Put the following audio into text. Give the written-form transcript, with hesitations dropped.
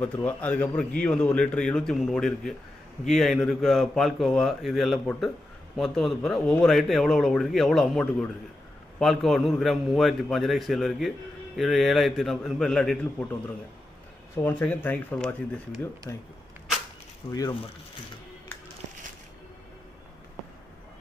10 ரூபா. அதுக்கப்புறம் கீ வந்து 1 லிட்டர் 73 ஓடி இருக்குது. கீ 500, பால்கோவா இது எல்லாம் போட்டு மொத்தம் வந்து போகிற ஒவ்வொரு ஐட்டம் எவ்வளோ எவ்வளோ ஓடி இருக்குது, எவ்வளோ அமௌண்ட்டுக்கு ஓடி இருக்குது. பால்கோவா 100 கிராம் 3015 ரூபாய்க்கு சேல் இருக்குது. 7040 இந்த மாதிரி எல்லா டீட்டெயிலும் போட்டு வந்துருங்க. So once again thank you for வாட்சிங் this video. Thank you. Hero market.